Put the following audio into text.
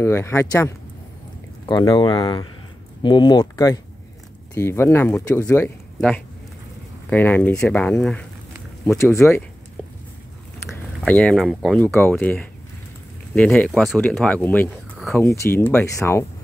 Người 200. Còn đâu là mua một cây thì vẫn là 1,5 triệu. Đây, cây này mình sẽ bán 1,5 triệu. Anh em nào có nhu cầu thì liên hệ qua số điện thoại của mình 0976.